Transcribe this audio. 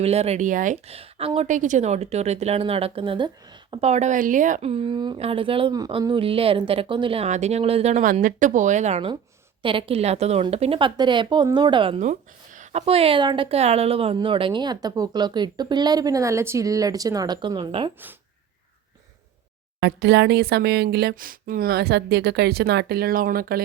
റെഡിയായി അങ്ങോട്ടേക്ക് ചെന്ന് ഓഡിറ്റോറിയത്തിലാണ് നടക്കുന്നത്. അപ്പോൾ അവിടെ വലിയ ആളുകളും ഒന്നും ഇല്ലായിരുന്നു, തിരക്കൊന്നുമില്ല. ആദ്യം ഞങ്ങളൊരു തവണ വന്നിട്ട് പോയതാണ്, തിരക്കില്ലാത്തതുകൊണ്ട്. പിന്നെ 10:30 ആയപ്പോൾ ഒന്നുകൂടെ വന്നു. അപ്പോൾ ഏതാണ്ടൊക്കെ ആളുകൾ വന്നു തുടങ്ങി. അത്തപ്പൂക്കളൊക്കെ ഇട്ടു. പിള്ളേർ പിന്നെ നല്ല ചില്ലടിച്ച് നടക്കുന്നുണ്ട്. നാട്ടിലാണ് ഈ സമയമെങ്കിലും സദ്യയൊക്കെ കഴിച്ച് നാട്ടിലുള്ള ഓണക്കളി.